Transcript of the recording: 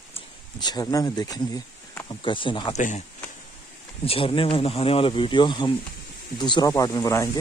झरना में देखेंगे हम कैसे नहाते हैं। झरने में नहाने वाला वीडियो हम दूसरा पार्ट में बनाएंगे।